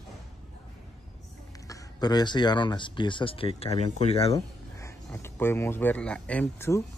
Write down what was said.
Pero ya se llevaron las piezas que habían colgado. Aquí podemos ver la M2.